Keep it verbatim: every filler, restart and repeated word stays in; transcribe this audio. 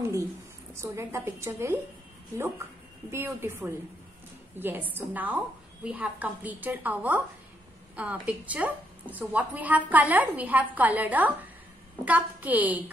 So that the picture will look beautiful. Yes, so now we have completed our uh, picture. So what we have colored? We have colored a cupcake.